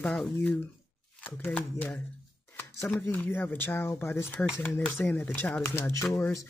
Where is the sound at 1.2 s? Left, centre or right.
Left.